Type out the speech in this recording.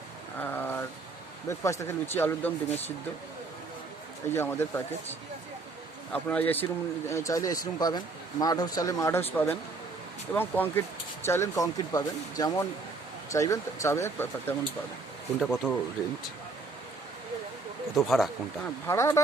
আর breakfast থাকে লুচি, আলুর দম, ডিমের সিদ্ধ। এই যে আমাদের প্যাকেজ। আপনারা এসি রুম চাইলে এসি রুম পাবেন, মাড হাউস চাইলে মাড হাউস পাবেন এবং কংক্রিট চাইলেন কংক্রিট পাবেন। যেমন চাইবেন চাবে তেমন পাবেন। কোনটা কত রেন্ট, কত ভাড়া কোনটা? হ্যাঁ, ভাড়াটা।